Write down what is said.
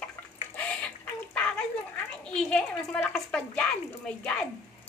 Ang takas ng aking ihi. Mas malakas pa dyan. Oh my God.